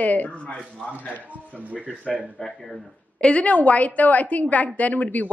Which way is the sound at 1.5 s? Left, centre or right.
Right.